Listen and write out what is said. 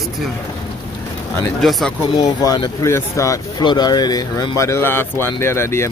Still. And it just a come over and the place start flood already. Remember the last one the other day?